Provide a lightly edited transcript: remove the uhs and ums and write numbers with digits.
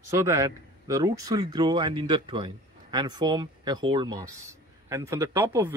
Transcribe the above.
So that the roots will grow and intertwine and form a whole mass. And from the top of